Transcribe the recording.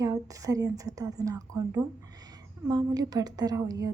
ಯಾವ್ದು ಸರಿ ಅನಿಸುತ್ತೋ ಅದನ್ನು ಹಾಕ್ಕೊಂಡು ಮಾಮೂಲಿ ಪಟ್ಟು ಥರ ಹೊಲಿಯೋದು.